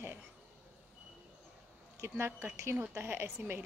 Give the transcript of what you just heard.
है। कितना कठिन होता है ऐसी महिला।